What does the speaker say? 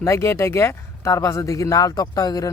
নাইগে টাইগে তার পাশে দেখি নাল টকটা করে।